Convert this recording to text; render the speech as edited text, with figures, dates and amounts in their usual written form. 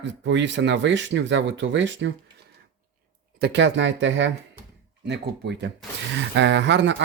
Повівся на вишню, взяв оту вишню. Таке, знаєте, не купуйте. Гарна.